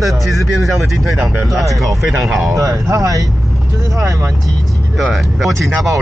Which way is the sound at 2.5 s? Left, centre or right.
Right.